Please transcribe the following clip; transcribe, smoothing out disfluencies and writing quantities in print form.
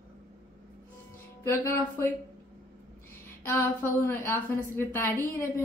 Pior que ela foi. Ela falou, ela foi na secretaria, né?